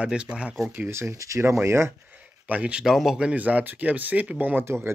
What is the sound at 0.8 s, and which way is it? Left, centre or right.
Speech, right.